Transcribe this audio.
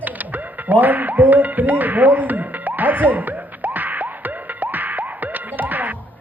1 2 3 rolling action. இந்த பக்கம் வா.